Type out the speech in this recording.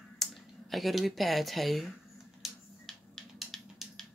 I got to repair too.